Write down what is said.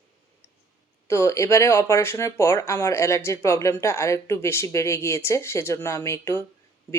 তো এবারে অপারেশনের পর আমার অ্যালার্জির প্রবলেমটা আর একটু বেশি বেড়ে গিয়েছে, সেজন্য আমি একটু।